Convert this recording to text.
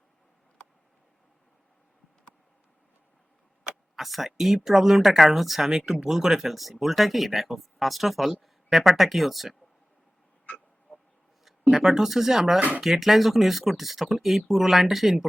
আচ্ছা, এই প্রবলেমটার কারণ হচ্ছে আমি একটু ভুল করে ফেলছি। ভুলটা কি দেখো, first of all ব্যাপারটা কি হচ্ছে, ব্যাপারটা হচ্ছে যে আমরা গেট লাইন যখন ইউজ করতেছি তখন এই পুরো লাইনটা সে ইনপুট।